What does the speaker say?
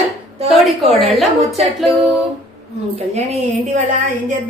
తోడికోడళ్ళ ముచ్చట్లు. కళ్యాణి, ఏంటి వాళ్ళ ఏం చేద్దాం?